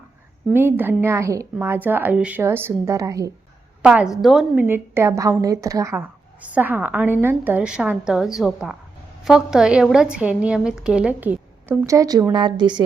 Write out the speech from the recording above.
मी धन्य आहे, माझं आयुष्य सुंदर आहे. 5, 2 मिनिट त्या भावनेत राहा. 6, आणि नंतर शांत झोपा. फक्त एवढंच. हे नियमित केलं की तुमच्या जीवनात दिसेल.